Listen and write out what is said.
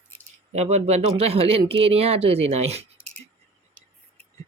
แล้วเพื่อนๆต้องใช้มาเล่นเกมนี้หาเจอที่ไหน